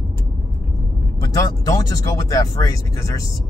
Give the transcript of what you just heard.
But don't just go with that phrase, because there's